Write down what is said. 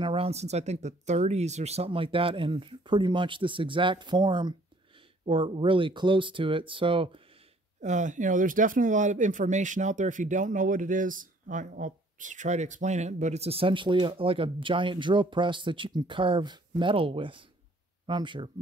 Around since I think the 30s or something like that, and pretty much this exact form or really close to it. So, you know, there's definitely a lot of information out there. If you don't know what it is, I'll try to explain it, but it's essentially like a giant drill press that you can carve metal with. I'm sure.